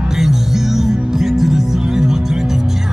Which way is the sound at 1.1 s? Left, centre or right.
Centre.